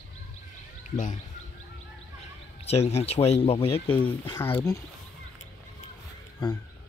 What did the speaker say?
បាទជើងខាងឆ្វេងរបស់វាគឺហើមបាទ។